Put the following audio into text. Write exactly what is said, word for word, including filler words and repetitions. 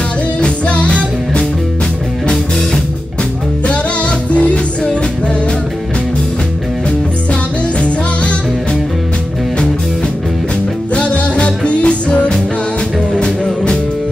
That is sad that I feel so bad. It's time, it's time that I had peace of mind. Oh no.